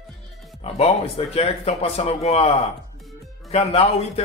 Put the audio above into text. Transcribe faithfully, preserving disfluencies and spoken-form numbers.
Tá bom? Isso daqui é que estão passando alguma canal inter.